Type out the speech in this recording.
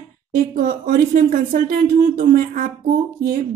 एक Oriflame consultant हूँ, तो मैं आपको ये